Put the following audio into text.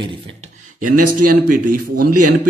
Effect. NS2 NP2, if only NP.